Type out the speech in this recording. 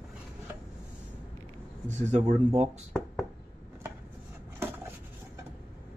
This is the wooden box.